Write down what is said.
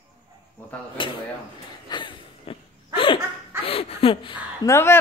Botando queso guayaba. No.